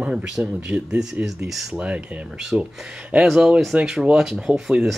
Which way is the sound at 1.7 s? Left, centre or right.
Centre.